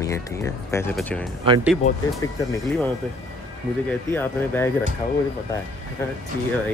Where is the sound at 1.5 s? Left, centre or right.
Centre.